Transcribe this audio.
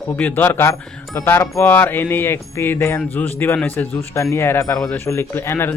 খুবই দরকার। তো তারপর এনে একটি দেখেন জুস দিবান হয়েছে, জুসটা নিয়ে এরা তারপর শরীরে একটু এনার্জি।